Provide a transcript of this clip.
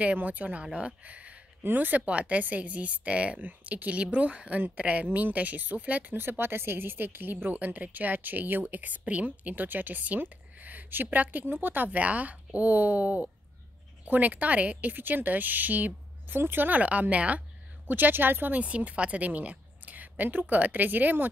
Emoțională, nu se poate să existe echilibru între minte și suflet, nu se poate să existe echilibru între ceea ce eu exprim din tot ceea ce simt și practic nu pot avea o conectare eficientă și funcțională a mea cu ceea ce alți oameni simt față de mine. Pentru că trezire